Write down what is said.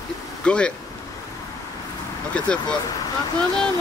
Go ahead. Okay, 10-4.